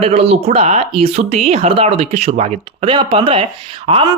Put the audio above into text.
ಕಡೆಗಳಲ್ಲೂ ಕೂಡ ಈ ಸುದ್ದಿ ಹರಿದಾಡೋದಕ್ಕೆ ಶುರುವಾಗಿತ್ತು. ಅದೇನಪ್ಪ ಅಂದ್ರೆ, ಆಂಧ್ರ